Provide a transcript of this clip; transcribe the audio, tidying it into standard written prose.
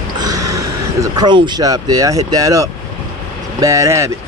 There's a chrome shop there. I hit that up. It's a bad habit.